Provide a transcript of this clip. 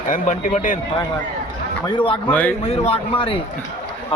I am Bunty Patel. Mayur Waghmare, Mayur Waghmare.